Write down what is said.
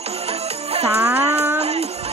3